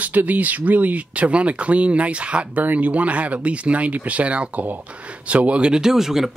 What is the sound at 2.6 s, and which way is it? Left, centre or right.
Speech, right.